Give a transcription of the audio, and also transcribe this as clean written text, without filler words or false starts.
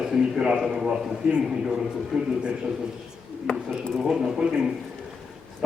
Самі піратами власного фільму, його розповсюджувати і все що завгодно, а потім.